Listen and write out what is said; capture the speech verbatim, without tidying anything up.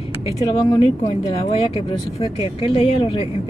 Este lo van a unir con el de la huella, que por eso fue que aquel de allá lo